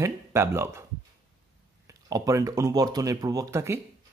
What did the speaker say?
Pavlov. Operant অনুবর্তনের প্রবক্তাকে?